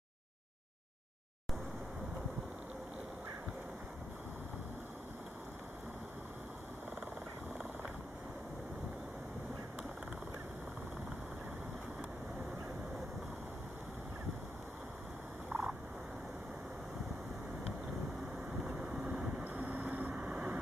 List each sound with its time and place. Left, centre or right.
15.5 s turkey: right
18.9 s vehicle: centre
19.4 s vehicle: right
20.2 s vehicle: centre